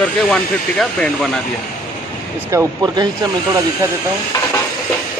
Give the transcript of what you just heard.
करके 150 का बेंड बना दिया। इसका ऊपर का हिस्सा मैं थोड़ा दिखा देता हूँ।